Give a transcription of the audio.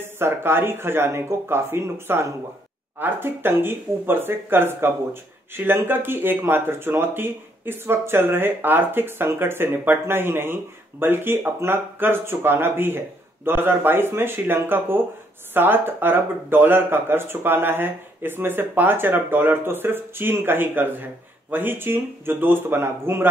सरकारी खजाने को काफी नुकसान हुआ। आर्थिक तंगी, ऊपर से कर्ज का बोझ। श्रीलंका की एकमात्र चुनौती इस वक्त चल रहे आर्थिक संकट से निपटना ही नहीं बल्कि अपना कर्ज चुकाना भी है। 2022 में श्रीलंका को 7 अरब डॉलर का कर्ज चुकाना है। इसमें से 5 अरब डॉलर तो सिर्फ चीन का ही कर्ज है, वही चीन जो दोस्त बना घूम रहा।